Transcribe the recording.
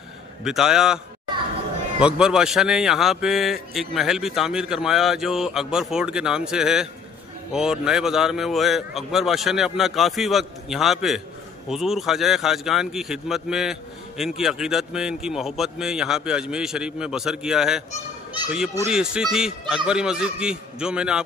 बिताया। अकबर बादशाह ने यहाँ पे एक महल भी तामीर करवाया जो अकबर फोर्ट के नाम से है और नए बाज़ार में वो है। अकबर बादशाह ने अपना काफ़ी वक्त यहाँ पे हुज़ूर ख्वाजा ख्वाजगान की खिदमत में, इनकी अक़ीदत में, इनकी मोहब्बत में यहाँ पे अजमेर शरीफ में बसर किया है। तो ये पूरी हिस्ट्री थी अकबरी मस्जिद की जो मैंने आप।